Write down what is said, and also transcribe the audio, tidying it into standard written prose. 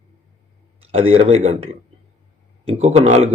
అది 20 గంటలు. ఇంకొక 4